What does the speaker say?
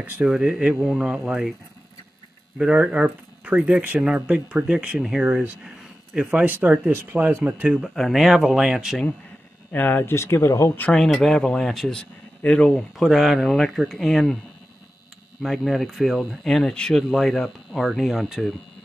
Next to it, it will not light. But our prediction, our big prediction here is, if I start this plasma tube an avalanching, just give it a whole train of avalanches, it'll put out an electric and magnetic field, and it should light up our neon tube.